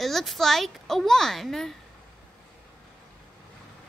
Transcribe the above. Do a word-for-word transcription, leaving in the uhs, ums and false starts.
It looks like a one.